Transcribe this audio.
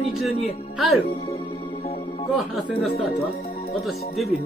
2022春後半戦のスタートは私デビュー。